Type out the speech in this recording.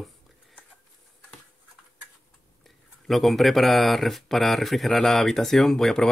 Lo compré para refrigerar la habitación. Voy a probar.